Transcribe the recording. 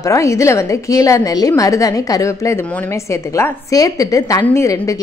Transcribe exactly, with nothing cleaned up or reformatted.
அப்புறம் இதில் வந்து கீழே நெல்லி, மருதாணி, கருவேப்பிலை இது மூணுமே சேர்த்துக்கலாம். சேர்த்துட்டு தண்ணி ரெண்டு.